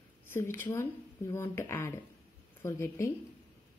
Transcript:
So which one we want to add for getting